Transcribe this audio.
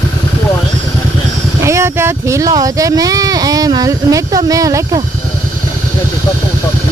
Ấy giờ thì lò cho mẹ em mà mẹ tôi mẹ lấy cơ.